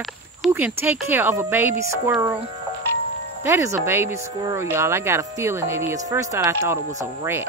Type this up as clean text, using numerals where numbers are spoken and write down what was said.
Who can take care of a baby squirrel? That is a baby squirrel, y'all. I got a feeling it is. First thought I thought it was a rat.